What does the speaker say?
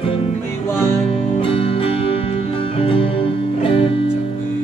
ไม่หวั่น จับมือ